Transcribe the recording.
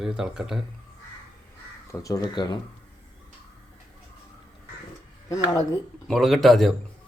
തിളക്കട്ടെ, തിളച്ചുകൊണ്ടിരിക്കുകയാണ്. മുളക്. മുളകിട്ട് ആദ്യം.